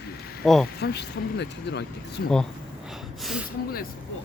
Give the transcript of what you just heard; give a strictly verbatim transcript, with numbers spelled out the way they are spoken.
어. 삼십삼 분에 찾으러 갈게. 숨어. 어. 삼십삼 분에 숨어.